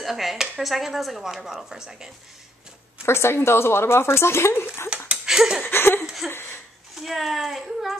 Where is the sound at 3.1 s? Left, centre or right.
Left.